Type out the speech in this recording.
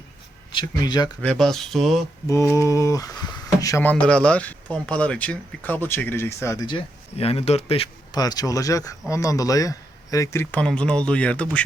Çıkmayacak. Webasto, bu şamandıralar, pompalar için bir kablo çekilecek sadece. Yani 4-5 parça olacak. Ondan dolayı elektrik panomuzun olduğu yerde bu